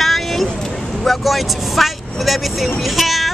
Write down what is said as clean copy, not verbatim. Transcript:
Dying. We're going to fight with everything we have.